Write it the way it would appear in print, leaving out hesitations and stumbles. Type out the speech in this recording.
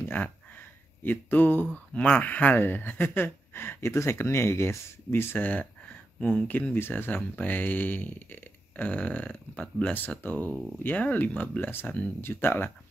A itu mahal. Itu secondnya ya guys, mungkin bisa sampai 14 atau ya 15-an juta lah.